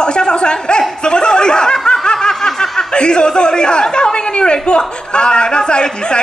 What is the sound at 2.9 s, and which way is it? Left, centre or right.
A man's voice, left.